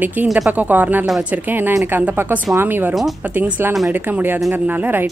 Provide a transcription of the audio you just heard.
இந்த பக்கம் கார்னரில் வச்சுருக்கேன். ஏன்னா எனக்கு அந்த பக்கம் சுவாமி வரும், இப்போ திங்ஸ்லாம் நம்ம எடுக்க முடியாதுங்கிறதுனால ரைட்.